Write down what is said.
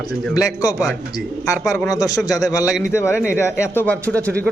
Black copper. জি। আর পারবো না দর্শক, যাদের ভালো লাগে নিতে পারেন। এটা এতবার ছুটাছুটি।